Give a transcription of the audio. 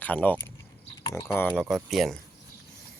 ขันออก แล้วก็เราก็เปลี่ยน